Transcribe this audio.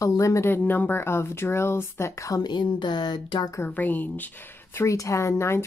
A limited number of drills that come in the darker range, 310, 9.